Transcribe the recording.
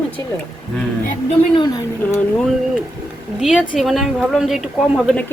ছিল। একদমই নুন হয়নি। নুন দিয়েছি, মানে আমি ভাবলাম যে একটু কম হবে নাকি।